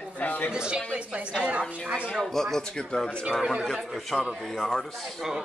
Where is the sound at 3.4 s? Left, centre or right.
Centre.